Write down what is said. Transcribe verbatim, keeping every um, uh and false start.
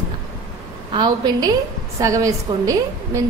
ఆవు పిండి సగం వేసుకోండి.